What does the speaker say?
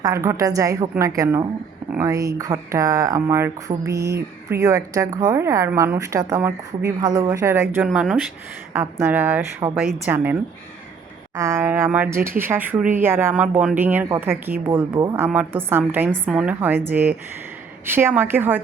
আর ঘরটা যাই হোক না কেন, এই ঘরটা আমার খুবই প্রিয় একটা ঘর। আর মানুষটা তো আমার খুবই ভালোবাসার একজন মানুষ, আপনারা সবাই জানেন। আর আমার জেঠি শাশুড়ি আর আমার বন্ডিংয়ের কথা কি বলবো, আমার তো সামটাইমস মনে হয় যে সে আমাকে হয়তো।